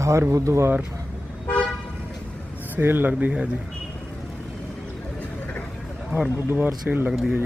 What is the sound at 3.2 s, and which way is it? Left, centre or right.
Speech, centre.